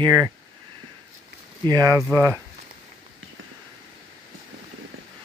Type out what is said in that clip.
Here you have.